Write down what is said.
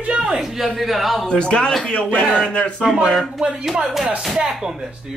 You doing? You have to move that envelope. There's got to be a winner in there somewhere. You might win a stack on this, dude.